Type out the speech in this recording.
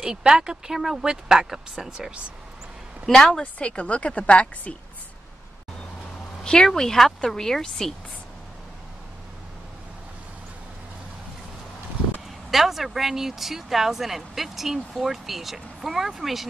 A backup camera with backup sensors. Now let's take a look at the back seats. Here we have the rear seats. That was our brand new 2015 Ford Fusion. For more information